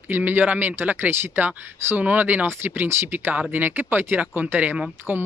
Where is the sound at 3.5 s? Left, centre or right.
Right.